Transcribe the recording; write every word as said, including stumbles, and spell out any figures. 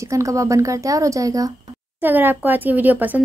Chicken कबाब बनकर तैयार हो जाएगा। अगर आपको आज की वीडियो पसंद।